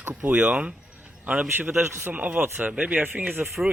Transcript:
Kupują, ale mi się wydaje, że to są owoce. Baby, I think it's a fruit.